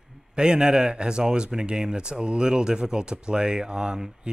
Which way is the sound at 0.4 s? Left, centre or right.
Centre.